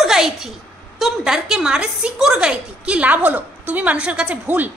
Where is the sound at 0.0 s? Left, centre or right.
Centre.